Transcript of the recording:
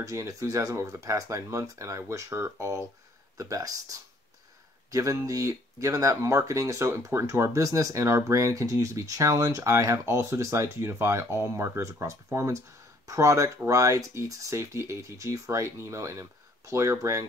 Energy and enthusiasm over the past 9 months, and I wish her all the best. Given that marketing is so important to our business and our brand continues to be challenged, I have also decided to unify all marketers across performance, product, rides, eats, safety, ATG, freight, NEMO, and employer brand.